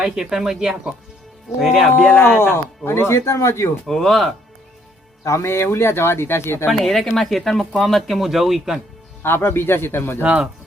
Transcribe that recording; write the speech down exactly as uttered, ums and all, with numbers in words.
ભાઈ ખેતરમાં ગયા કો. એરે અભિયા લાયા હતા. અને ખેતરમાં ગયો. હોવ. તમે એવું લ્યા જવા દીધા ખેતરમાં? પણ એરે કે મારા ખેતરમાં કોમ જ કે હું જઉં ઈકન. આપડે બીજા ખેતરમાં જવા. હા.